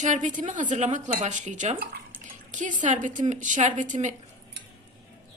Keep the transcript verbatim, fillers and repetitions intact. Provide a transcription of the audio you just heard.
Şerbetimi hazırlamakla başlayacağım. Ki şerbetimi, şerbetimi.